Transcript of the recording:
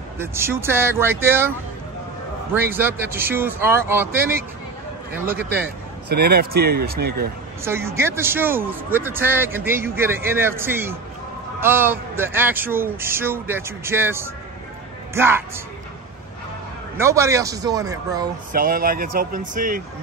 The shoe tag right there brings up that the shoes are authentic. And look at that. It's an NFT of your sneaker. So you get the shoes with the tag, and then you get an NFT of the actual shoe that you just got. Nobody else is doing it, bro. Sell it like it's OpenSea.